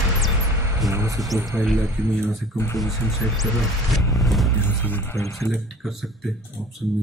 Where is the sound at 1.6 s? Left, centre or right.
Centre.